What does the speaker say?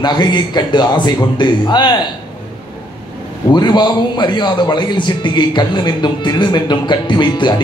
நகையை கண்டு ஆசை கொண்டு ஒரு பாவமும் அறியாத வளையல் செட்டியை கண்ணன் என்றும் திருடன் என்றும் கட்டி வைத்து.